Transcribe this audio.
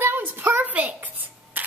That one's perfect.